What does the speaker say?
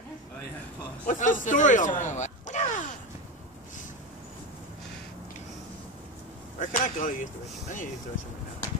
Oh yeah, it was. What's the story on that? Where can I go to use the restroom? I need to use the restroom right now.